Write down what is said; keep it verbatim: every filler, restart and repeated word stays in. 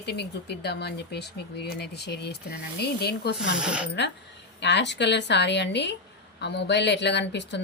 అయితే మీకు చూపిద్దాము అని చెప్పేసి మీకు వీడియోని అయితే షేర్ చేస్తున్నానండి. దేనికోసం అనుకుంటున్నారా? Ash colour sorry అండి. ఆ మొబైల్లో ఎట్లా కనిపిస్తుందో.